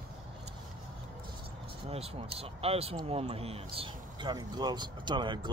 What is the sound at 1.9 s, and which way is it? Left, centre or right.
Speech, right.